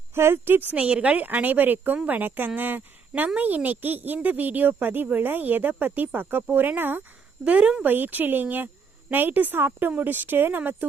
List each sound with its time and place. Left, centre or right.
0.1 s speech: right
7.4 s speech: centre
7.9 s speech: right